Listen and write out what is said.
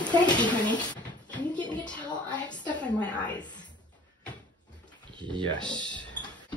Thank you, honey. Can you get me a towel? I have stuff in my eyes. Yes.